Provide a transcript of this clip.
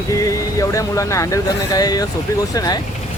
की एवढ्या मुलांना हँडल करणे काय सोपी गोष्ट नाही.